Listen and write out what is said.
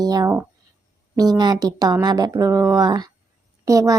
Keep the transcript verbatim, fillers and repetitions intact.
ยว มีงานติดต่อมาแบบรัวๆ เรียกว่า